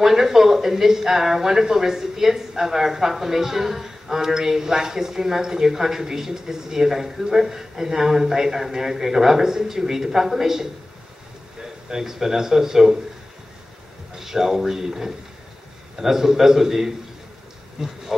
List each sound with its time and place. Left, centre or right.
0.0 s a man's voice: centre
14.1 s speech: centre
17.7 s pig: centre